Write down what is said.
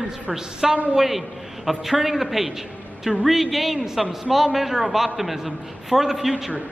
For some way of turning the page, to regain some small measure of optimism for the future.